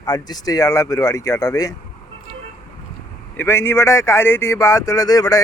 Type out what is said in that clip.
Adjust ചെയ്യാനുള്ള പരിപാടിക്കാട്ടത്. ഇപ്പം ഇനി ഇവിടെ കാര്യമായിട്ട് ഈ ഭാഗത്തുള്ളത് ഇവിടെ.